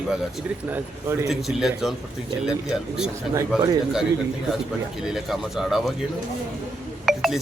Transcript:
विभागाचा प्रत्येक जिल्ह्यात जाऊन प्रत्येक जिल्ह्यातली अल्पसंख्याक विभागातल्या कार्यकर्त्यांनी आजपर्यंत केलेल्या कामाचा आढावा घेणं, तिथले.